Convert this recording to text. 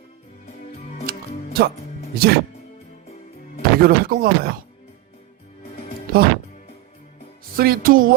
자, 이제 대결을 할 건가 봐요. 자, 3, 2,